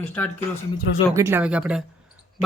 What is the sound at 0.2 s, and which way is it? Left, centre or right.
Speech, centre.